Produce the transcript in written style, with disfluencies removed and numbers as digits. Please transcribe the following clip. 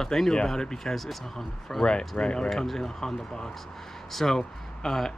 They knew about it because it's a Honda product. Right. It comes in a Honda box. So.